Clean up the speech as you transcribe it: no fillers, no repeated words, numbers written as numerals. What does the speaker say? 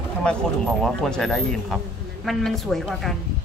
ทำไมครูถึงบอกว่าควรใช้ด้ายยีนครับ มันสวยกว่ากัน